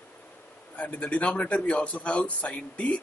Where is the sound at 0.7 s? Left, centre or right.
Left.